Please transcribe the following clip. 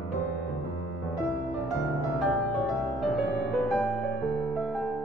(no speech)